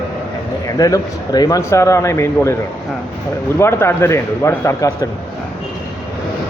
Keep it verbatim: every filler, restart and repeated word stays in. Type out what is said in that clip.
എന്തായാലും റഹ്മാൻ സാറാണ് main role ചെയ്തത്. ആ. ഒരുപാട് താരതരയുണ്ട്, ഒരുപാട് സ്റ്റാർ കാസ്റ്റ് ഉണ്ട്.